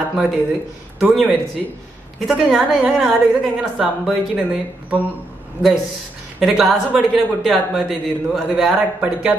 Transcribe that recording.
ആത്മഹത്യ ചെയ്ത് തൂങ്ങി മരിച്ച്. ഇതൊക്കെ ഞാൻ ആലോചിക്കും, ഇതൊക്കെ എങ്ങനെ സംഭവിക്കണമെന്ന്. ഇപ്പം ഗൈസ്, എന്റെ ക്ലാസ് പഠിക്കുന്ന കുട്ടി ആത്മഹത്യ ചെയ്തിരുന്നു. അത് വേറെ പഠിക്കാത്ത.